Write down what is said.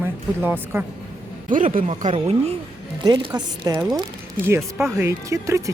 Будь ласка. Вироби макароні Дель Кастело, є спагетті.